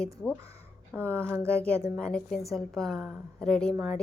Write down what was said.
ಇದ್ವು. ಹಾಗಾಗಿ ಅದು ಮ್ಯಾನಿಕ್ವಿನ್ ಸ್ವಲ್ಪ ರೆಡಿ ಮಾಡಿ.